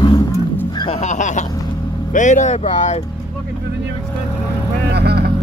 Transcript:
Beat her, bro. Looking for the new extension on the brand.